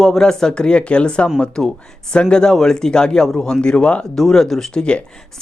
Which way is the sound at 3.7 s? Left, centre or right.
Left.